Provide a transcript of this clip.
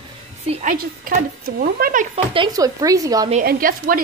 See, I just kind of threw my microphone thanks to it freezing on me, and guess what?